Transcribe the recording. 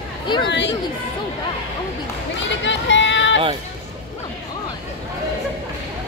They are literally so bad. I will be. We need a good pass. All right. Come on.